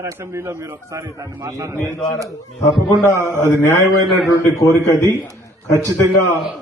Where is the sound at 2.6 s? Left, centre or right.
Left.